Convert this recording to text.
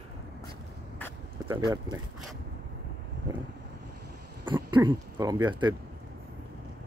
Kita lihat nih. Columbia State.